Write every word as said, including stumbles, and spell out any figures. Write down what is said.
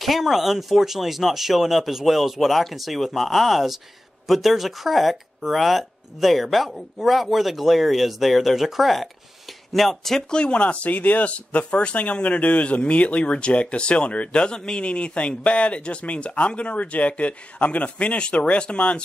Camera, unfortunately, is not showing up as well as what I can see with my eyes, but there's a crack right there, about right where the glare is there, there's a crack. Now, typically when I see this, the first thing I'm gonna do is immediately reject a cylinder. It doesn't mean anything bad. It just means I'm gonna reject it. I'm gonna finish the rest of my